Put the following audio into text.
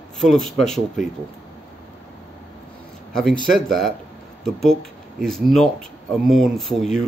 Full of special people. Having said that, the book is not a mournful eulogy.